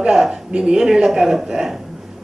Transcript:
ನೀವು ಏನು ಹೇಳಕ್ಕಾಗತ್ತೆ?